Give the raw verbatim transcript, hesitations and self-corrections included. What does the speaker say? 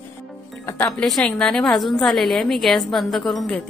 आता आपले शेंगदाणे भाजून झालेले आहे. मी गॅस बंद करून घेते.